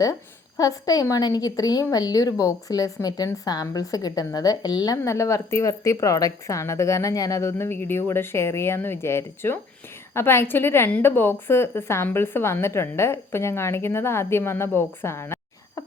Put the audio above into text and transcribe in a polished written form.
First ടൈമാണ് എനിക്ക് ഇത്രയും വലിയൊരു ബോക്സിൽ സ്മിറ്റൺ സാമ്പിൾസ് കിട്ടുന്നത്. എല്ലാം നല്ല വർത്തി വർത്തി പ്രോഡക്റ്റ്സ് ആണ്. അത് കാരണം ഞാനതൊന്ന് വീഡിയോ കൂടെ ഷെയർ ചെയ്യാമെന്ന് വിചാരിച്ചു. അപ്പോൾ actually 2 box samples വന്നിട്ടുണ്ട്. ഇപ്പോൾ ഞാൻ കാണിക്കുന്നത് ആദ്യം വന്ന ബോക്സാണ്. അപ്പോൾ